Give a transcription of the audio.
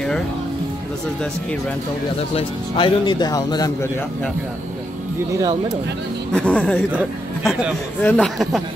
Here, this is the ski rental, the other place. I don't need the helmet, I'm good. Yeah. Do you need a helmet or? No.